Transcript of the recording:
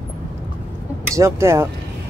Jumped out.